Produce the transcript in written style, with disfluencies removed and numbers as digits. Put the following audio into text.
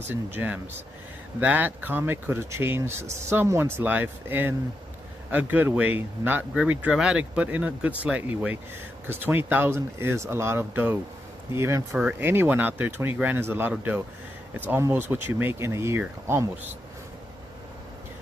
Gems. That comic could have changed someone's life in a good way, not very dramatic, but in a good slightly way, because 20,000 is a lot of dough. Even for anyone out there, 20 grand is a lot of dough. It's almost what you make in a year, almost.